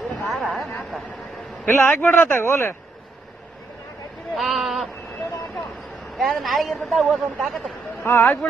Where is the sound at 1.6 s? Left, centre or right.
Left.